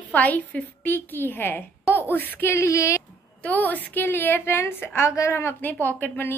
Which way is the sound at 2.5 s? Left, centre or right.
Left.